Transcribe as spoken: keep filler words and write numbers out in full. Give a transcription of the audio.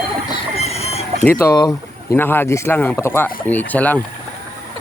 Dito, hinahagis lang ang patuka, iniitsa lang.